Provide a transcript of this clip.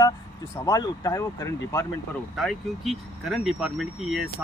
जो सवाल उठता है वो करंट डिपार्टमेंट पर उठता है, क्योंकि करंट डिपार्टमेंट की ये।